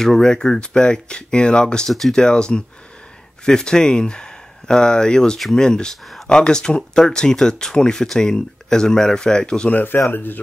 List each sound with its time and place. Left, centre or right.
0.0 s speech: centre
1.9 s speech: centre
2.2 s speech: centre
9.7 s speech: left